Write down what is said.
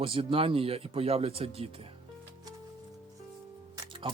Воз'єднання і появляться діти. А